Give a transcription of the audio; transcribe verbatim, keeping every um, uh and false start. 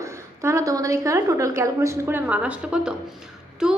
তাহলে তোমাদের এখানে টোটাল ক্যালকুলেশন করে মান আসলো কত? টু।